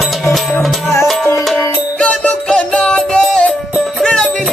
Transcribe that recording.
शिवबाची. कनुकनाने.